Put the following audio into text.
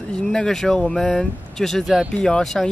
那个时候我们就是在碧瑶上。